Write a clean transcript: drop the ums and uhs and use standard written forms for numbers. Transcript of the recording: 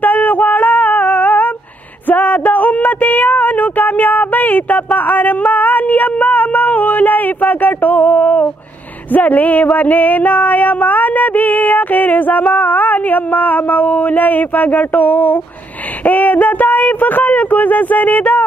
تل غواړم، زه د امتیانو کامیابۍ ته په ارمان یم مولای فګټو. زه لیونی نه یم نبی اخر زمان یم مولای فګټو. ای د طائف خلکو زه سره.